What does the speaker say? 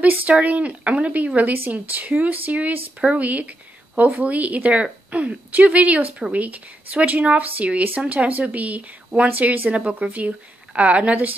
I'm going to be releasing 2 series per week, hopefully either 2 videos per week, switching off series. Sometimes it'll be one series in a book review, another.